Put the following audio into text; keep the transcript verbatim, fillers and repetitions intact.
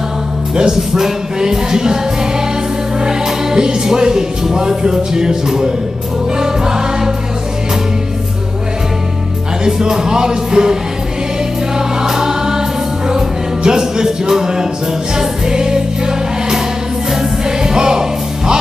There's a friend named Jesus. He's waiting to wipe your tears away. And if your heart is broken, just lift your hands and say, Oh.